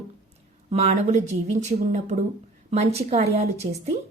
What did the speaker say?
మానవులు జీవించి ఉన్నప్పుడు మంచి కార్యాలు చేస్తే.